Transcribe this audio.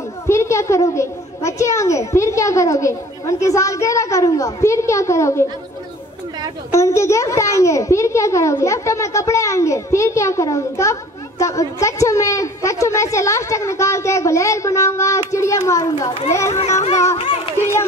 फिर क्या करोगे? बच्चे होंगे। फिर क्या करोगे? उनकी सालगिरह करूंगा। फिर क्या करोगे? उनके गिफ्ट आएंगे। फिर क्या करोगे? गिफ्ट में कपड़े आएंगे। फिर क्या करोगे? कच्छ में से लास्ट तक निकाल के गुलेल बनाऊंगा, चिड़िया मारूंगा, गुलेल बनाऊंगा, चिड़िया।